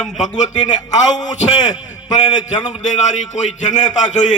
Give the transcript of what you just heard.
ભગવતીને આવવું છે, પણ એને જન્મ દેનારી કોઈ જનેતા જોઈએ.